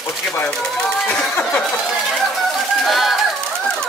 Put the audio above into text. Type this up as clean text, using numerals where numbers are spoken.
어떻게 봐요, 그러면?